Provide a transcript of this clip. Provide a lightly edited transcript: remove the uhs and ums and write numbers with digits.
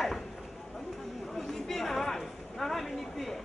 Не бей ногами! Ногами не бей!